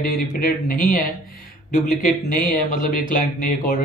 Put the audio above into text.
Repeated नहीं है, duplicate नहीं है, मतलब एक क्लाइंट ने एक ऑर्डर।